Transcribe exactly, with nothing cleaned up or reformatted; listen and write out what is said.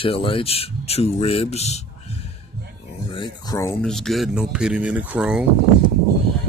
Taillights, two ribs. All right, chrome is good. No pitting in the chrome.